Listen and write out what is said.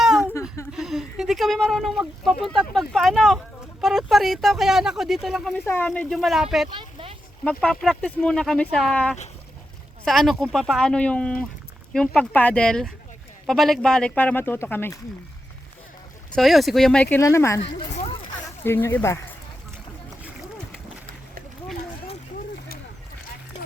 Hindi kami marunong magpapunta at magpaano. Parot parito. Kaya nako, dito lang kami sa medyo malapit. Magpa-practice muna kami sa ano kung papaano yung pagpadel. Pabalik-balik para matuto kami. So yun, si Kuya Michael na naman. Yun yung iba.